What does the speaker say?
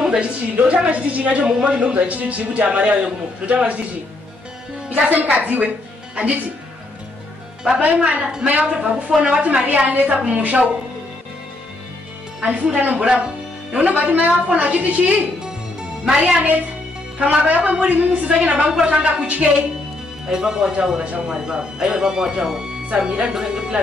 Ndomudza chiti chii? Ndotanga chiti chii ngacho mukoma ndomudza chiti chii kuti amari yayo kuno. Ndotanga chiti chii? Ita semukadzi iwe. Handiti baba vemwana mai vatobva kufona vati mari yaanetsa kumusha uko. Handifungi kuti anomboramba. Neunobva kuti mai vafona vachiti chii? Mari yanetsa. Pamwe akauya kwamuri mimi sisi wacho nabamukuru vachanga kutyei. Ai papa wataura shamwari baba. Aiwa papa wataura. Samira ndokenge plan.